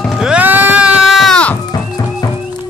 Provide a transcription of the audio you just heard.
Yeah!